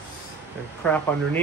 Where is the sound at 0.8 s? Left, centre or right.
Centre.